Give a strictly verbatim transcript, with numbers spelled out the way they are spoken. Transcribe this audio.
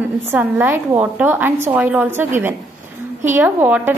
Sunlight, water and soil also given. Here water.